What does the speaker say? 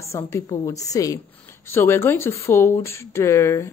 Some people would say. So we're going to fold the